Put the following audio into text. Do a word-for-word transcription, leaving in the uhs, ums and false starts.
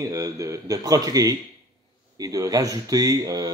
euh, de, de procréer et de rajouter euh,